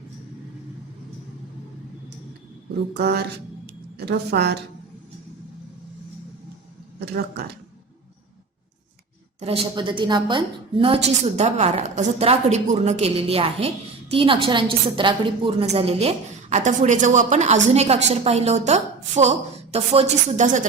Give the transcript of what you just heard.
ऋकार, रफार, रकार. तर अशा पद्धतीने आपण न ची सुद्धा 17 कडी पूर्ण केलेली आहे. 3 अक्षरांची 17 कडी पूर्ण झालेली आहे. आता पुढे जाऊ आपण. अजून एक अक्षर पाहिलं होतं फ, तर फ ची सुद्धा 17.